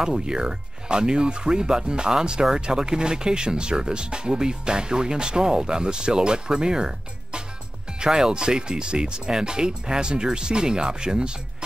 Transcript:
Model year, a new 3-button OnStar telecommunications service will be factory installed on the Silhouette Premier. Child safety seats and 8 passenger seating options.